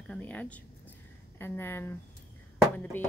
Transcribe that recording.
On the edge. And then when the bee